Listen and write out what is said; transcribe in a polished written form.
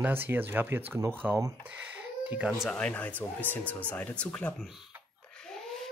Anders hier, also ich habe jetzt genug Raum, die ganze Einheit so ein bisschen zur Seite zu klappen.